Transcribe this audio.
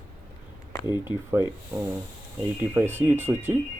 85 seats వచ్చి.